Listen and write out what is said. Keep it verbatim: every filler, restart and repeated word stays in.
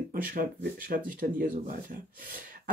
Und schreibt, schreibt sich dann hier so weiter.